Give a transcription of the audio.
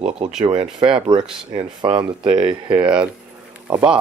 Local Joann Fabrics and found that they had a box.